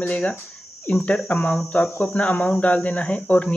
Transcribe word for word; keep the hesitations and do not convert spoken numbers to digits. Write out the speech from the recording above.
मिलेगा inter amount, तो आपको अपना अमाउंट डाल देना है और।